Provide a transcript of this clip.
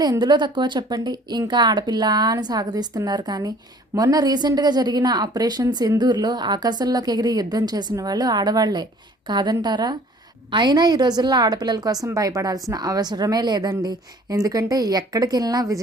ఎందులో తక్కువ చెప్పండి? ఇంకా ఆడపిల్ల అని సాగదీస్తున్నారు. కానీ మొన్న రీసెంట్గా జరిగిన ఆపరేషన్ సింధూర్లో ఆకాశంలోకి ఎగిరి యుద్ధం చేసిన వాళ్ళు ఆడవాళ్లే కాదంటారా? అయినా ఈ రోజుల్లో ఆడపిల్లల కోసం భయపడాల్సిన అవసరమే లేదండి. ఎందుకంటే ఎక్కడికి వెళ్ళినా.